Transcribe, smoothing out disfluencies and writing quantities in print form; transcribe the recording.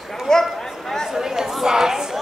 Gotta work.